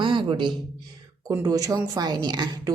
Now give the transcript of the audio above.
มากดูดิ คุณดูช่องไฟเนี่ยอะดู